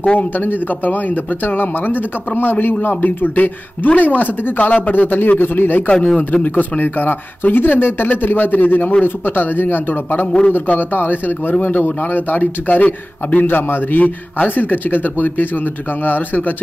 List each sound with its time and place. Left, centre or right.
0.0 s speech: left
0.4 s a man's voice: left
5.9 s a man's voice: left
12.0 s a man's voice: left
13.5 s a man's voice: left